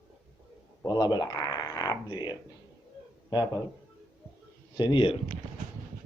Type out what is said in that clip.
Vallahi böyle "Aa" diye. Ne yaparım? Seni yerim.